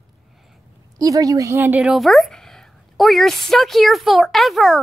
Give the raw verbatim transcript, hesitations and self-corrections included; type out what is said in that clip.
Either you hand it over, or you're stuck here forever.